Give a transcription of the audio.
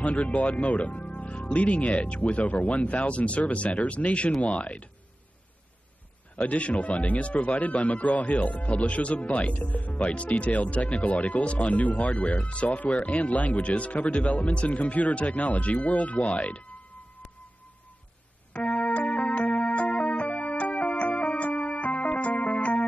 100 baud modem. Leading edge with over 1,000 service centers nationwide. Additional funding is provided by McGraw-Hill, publishers of Byte. Byte's detailed technical articles on new hardware, software, and languages cover developments in computer technology worldwide.